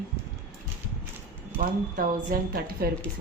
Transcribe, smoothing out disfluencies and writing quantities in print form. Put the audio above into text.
1035 rupees.